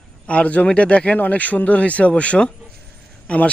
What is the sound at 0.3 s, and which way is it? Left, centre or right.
Speech, left.